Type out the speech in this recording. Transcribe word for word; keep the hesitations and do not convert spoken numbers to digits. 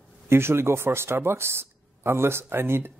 Usually go for Starbucks unless I need.